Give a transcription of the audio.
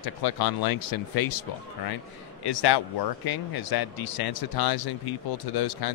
To click on links in Facebook, right? Is that working? Is that desensitizing people to those kinds